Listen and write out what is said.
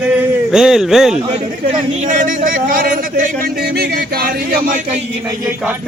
வேல் வேல். நீ நடந்த காரணத்தை கண்டு மிக காரியமாய் கையினையே காட்டு.